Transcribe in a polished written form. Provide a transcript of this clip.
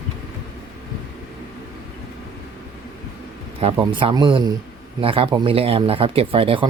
ครับผม30,000นะครับผมมิลลิแอมนะครับ เก็บไฟได้ค่อน